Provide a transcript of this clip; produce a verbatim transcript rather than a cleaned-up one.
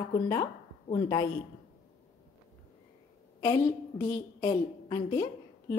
రాకుండా ఉంటాయి. ఎల్డిఎల్ అంటే.